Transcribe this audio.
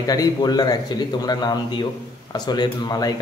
মালাইকারি বললাম অ্যাকচুয়ালি, তোমরা নাম দিও। আসলে মালাই।